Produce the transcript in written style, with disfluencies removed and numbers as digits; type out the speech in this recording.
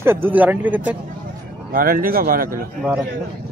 दूध गारंटी भी कितने? गारंटी का 12 किलो। 12 किलो।